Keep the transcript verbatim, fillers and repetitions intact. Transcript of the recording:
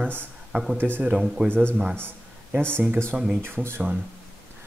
Acontecerão coisas más. É assim que a sua mente funciona.